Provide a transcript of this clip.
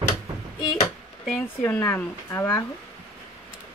Y tensionamos abajo.